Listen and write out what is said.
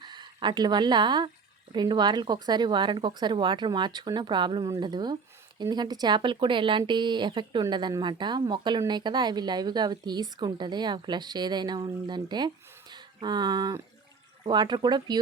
వాటి వల్ల 2 వారాలకు ఒకసారి, వారానికి ఒకసారి వాటర్ మార్చుకున్న ప్రాబ్లం ఉండదు. ఎందుకంటే చేపలకు కూడా ఎలాంటి ఎఫెక్ట్ ఉండదన్నమాట. మొక్కలు ఉన్నాయి కదా, అవి లైవ్గా అవి తీసుకుంటుంది. ఆ ఫ్లష్ ఏదైనా ఉందంటే వాటర్ కూడా ప్యూర్.